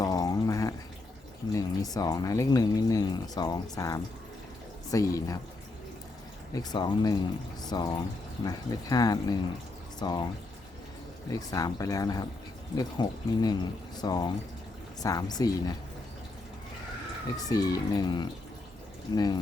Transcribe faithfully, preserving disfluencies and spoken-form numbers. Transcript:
องนะฮะ หนึ่งมีสองนะเลขหนึ่งมีหนึ่งสองสาม สี่นะครับ เลขสองหนึ่งสองนะเลขห้าหนึ่งสอง เลขสามไปแล้วนะครับ เลขหกมีหนึ่งสอง สามสี่นะ เลขสี่หนึ่ง หนึ่ง